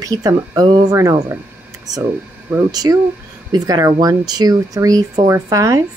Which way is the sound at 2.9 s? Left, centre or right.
Right.